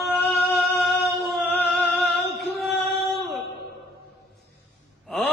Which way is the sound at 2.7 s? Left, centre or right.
Left.